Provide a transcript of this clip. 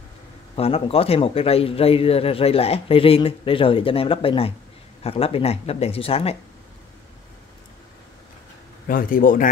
Và nó cũng có thêm một cái ray lẻ, ray riêng đi, ray rời để cho anh em lắp bên này hoặc lắp bên này, lắp đèn siêu sáng đấy. Rồi thì bộ này.